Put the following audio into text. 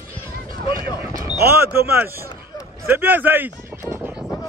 Oh, dommage. C'est bien, Zaïd.